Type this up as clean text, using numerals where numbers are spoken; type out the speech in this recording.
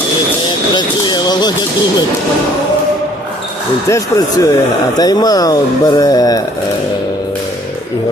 Дивіться, як працює Володя Дубик. Він теж працює, а тайм-аут бере Ігор.